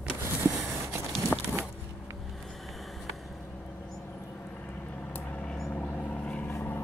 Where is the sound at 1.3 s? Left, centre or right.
Left.